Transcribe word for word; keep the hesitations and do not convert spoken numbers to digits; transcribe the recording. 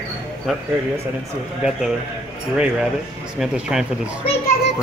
Oh, there he is. I didn't see it. We got the gray rabbit. Samantha's trying for this.